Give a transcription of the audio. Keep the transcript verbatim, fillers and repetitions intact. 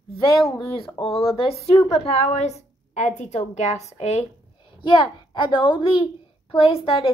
They'll lose all of their superpowers. Antidote gas, eh? Yeah, and the only place that is